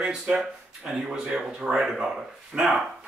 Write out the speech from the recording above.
it, and he was able to write about it. Now,